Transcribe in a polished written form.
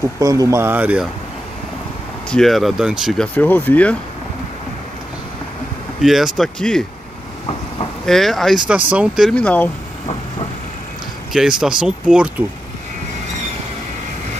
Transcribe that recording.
Ocupando uma área que era da antiga ferrovia. E esta aqui é a estação terminal, que é a estação Porto.